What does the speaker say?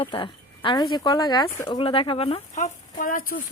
আর ওই যে কলা গাছ, ওগুলো দেখাবা না? সব কলা।